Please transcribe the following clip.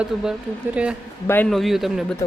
બાતું કરે. બહારનો વ્યૂ તમને બતાવું.